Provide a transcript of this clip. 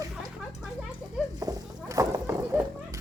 ถอยถอยถอยยายจะดึงถอยถอยยายจะดึงมา